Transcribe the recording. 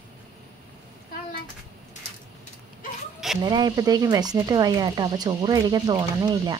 അന്നേരം ആയപ്പോഴത്തേക്കും വിശന്നിട്ട് വയ്യ കേട്ടോ. അപ്പോൾ ചോറ് കഴിക്കാൻ തോന്നണേ ഇല്ല.